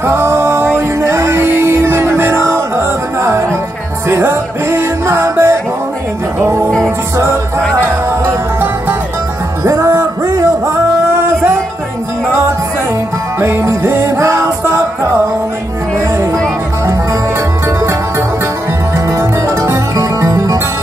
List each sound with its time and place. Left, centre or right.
0.0 s music: right
7.7 s music: right
9.7 s music: right
11.1 s music: right
13.4 s music: right
19.0 s music: right